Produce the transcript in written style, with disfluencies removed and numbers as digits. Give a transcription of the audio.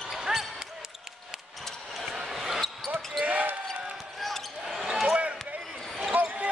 Fuck yeah. Go ahead, baby. Oh,